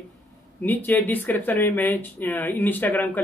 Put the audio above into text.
नीचे डिस्क्रिप्शन में मैं इंस्टाग्राम का।